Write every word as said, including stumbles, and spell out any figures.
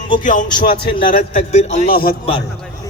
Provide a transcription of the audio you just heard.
চুম্বকীয় অংশ আছে। নারায়ে তাকবীর, আল্লাহু আকবার।